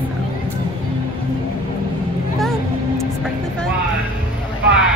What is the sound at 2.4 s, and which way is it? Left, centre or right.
Music, centre.